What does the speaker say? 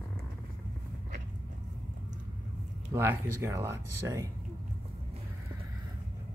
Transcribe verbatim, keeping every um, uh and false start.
Black has got a lot to say.